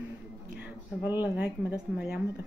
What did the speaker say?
Θα βάλω λαδάκι μετά στα μαλλιά μου, θα τα